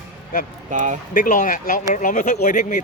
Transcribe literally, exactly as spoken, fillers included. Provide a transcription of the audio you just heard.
แบบ ตา deck รองอ่ะเราเราเราไม่ค่อยอวย deck.